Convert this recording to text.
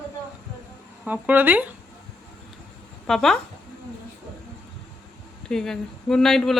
Of করে দিই পাপা, ঠিক আছে, গুড নাইট বলে।